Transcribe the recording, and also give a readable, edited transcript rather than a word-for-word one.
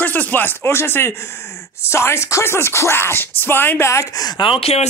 Christmas Blast, or should I say Sonic's Christmas Crash! Spine back. I don't care.